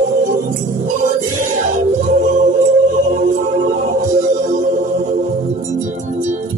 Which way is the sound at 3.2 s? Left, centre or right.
Right.